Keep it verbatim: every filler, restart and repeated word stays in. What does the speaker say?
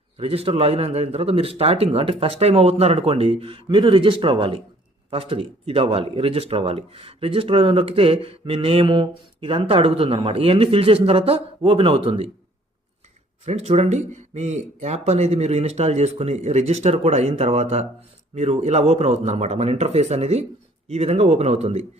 Register login అయిన తర్వాత మీరు స్టార్టింగ్ అంటే ఫస్ట్ టైం అవుతున్నారు అనుకోండి, మీరు రిజిస్టర్ అవ్వాలి. ఫస్ట్ది ఇది అవ్వాలి, రిజిస్టర్ అవ్వాలి. రిజిస్టర్ నొక్కితే మీ నేము ఇదంతా అడుగుతుంది అనమాట. ఇవన్నీ ఫిల్ చేసిన తర్వాత ఓపెన్ అవుతుంది. ఫ్రెండ్స్ చూడండి, మీ యాప్ అనేది మీరు ఇన్స్టాల్ చేసుకుని రిజిస్టర్ కూడా అయిన తర్వాత మీరు ఇలా ఓపెన్ అవుతుంది అనమాట. మన ఇంటర్ఫేస్ అనేది ఈ విధంగా ఓపెన్ అవుతుంది.